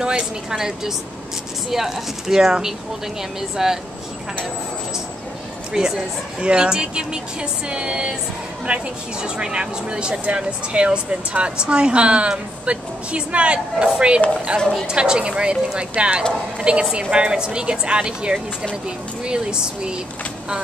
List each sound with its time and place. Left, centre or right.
0.0 s speech: centre
5.7 s speech: centre
8.7 s speech: right
9.2 s speech: centre